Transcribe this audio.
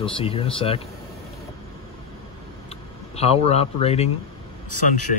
You'll see here in a sec. Power operating sunshade.